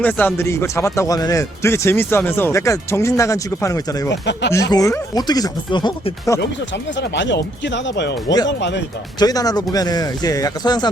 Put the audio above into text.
동네 사람들이 이걸 잡았다고 하면은 되게 재밌어 하면서 약간 정신 나간 취급하는 거 있잖아요. 이걸 어떻게 잡았어? 여기서 잡는 사람 많이 없긴 하나 봐요. 워낙 많으니까. 저희 나라로 보면은 이제 약간 서양 사람.